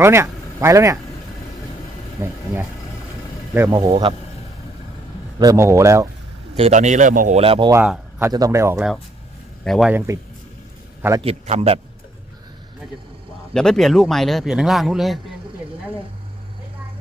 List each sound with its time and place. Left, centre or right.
0.0 s speech: centre
2.2 s a man's voice: centre
3.5 s a man's voice: centre
5.4 s a man's voice: centre
6.5 s speech: right
7.7 s a man's voice: centre
11.2 s a man's voice: right
13.5 s speech: centre